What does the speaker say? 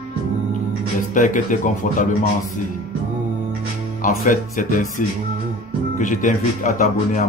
J'espère que tu es confortablement assis. En fait, c'est ainsi que je t'invite à t'abonner à